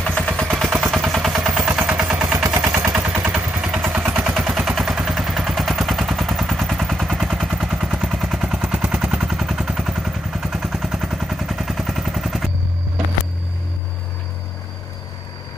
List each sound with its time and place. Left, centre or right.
0.0 s gunshot: centre
2.3 s gunshot: right
2.9 s vehicle: centre
3.6 s vehicle: centre
4.1 s gunshot: centre
8.6 s vehicle: centre